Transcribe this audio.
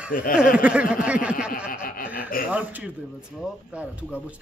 არ გვჭირდება ძმაო. და არა, თუ გამოჩნდა.